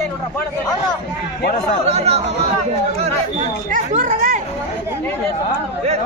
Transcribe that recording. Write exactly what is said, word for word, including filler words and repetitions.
Bonus sir.